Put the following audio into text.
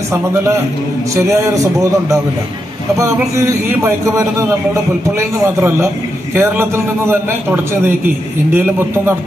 സമനില ശരിയായൊരു സുബോധം ഉണ്ടാവില്ല. അപ്പൊ നമ്മൾക്ക് ഈ മയക്കുമരുന്ന് നമ്മളുടെ പുൽപ്പള്ളിയിൽ നിന്ന് മാത്രമല്ല, കേരളത്തിൽ നിന്ന് തന്നെ തുടച്ചു നീക്കി ഇന്ത്യയിൽ മൊത്തം നടത്തി.